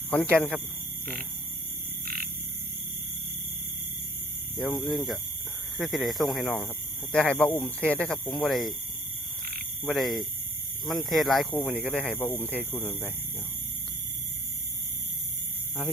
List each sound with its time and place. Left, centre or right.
0.1 s speech: centre
2.0 s frog: right
4.5 s speech: centre
9.4 s frog: right
9.8 s speech: centre